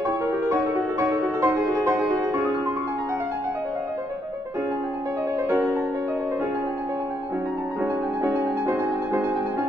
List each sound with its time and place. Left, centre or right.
0.9 s music: right
7.8 s music: right